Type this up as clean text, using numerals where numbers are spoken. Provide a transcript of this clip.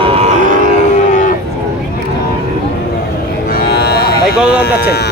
ভাই কত দাম যাচ্ছেন?